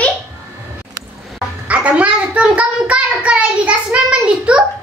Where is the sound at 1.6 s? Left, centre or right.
Centre.